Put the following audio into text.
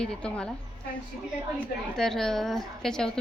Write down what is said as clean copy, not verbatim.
देते तुम्हाला. तर त्याच्यावर.